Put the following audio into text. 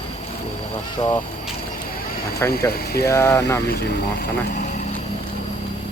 Ces los so hnav khaub ncaws thiab noj me ntsis mov tso na.